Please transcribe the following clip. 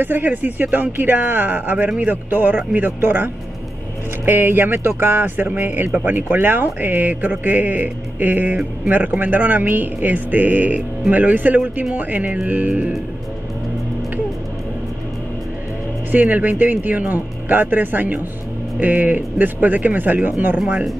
Hacer ejercicio, tengo que ir a ver mi doctor, mi doctora. Ya me toca hacerme el Papanicolaou. Creo que me recomendaron a mí, me lo hice el último en el... ¿Qué? Sí, en el 2021, cada 3 años, después de que me salió normal.